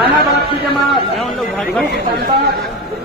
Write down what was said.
जहानाबाद की जमात।